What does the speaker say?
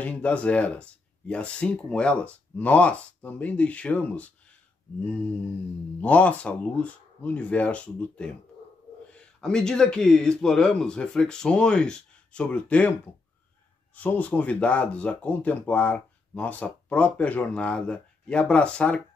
Das eras, e assim como elas, nós também deixamos nossa luz no universo do tempo. À medida que exploramos reflexões sobre o tempo, somos convidados a contemplar nossa própria jornada e abraçar.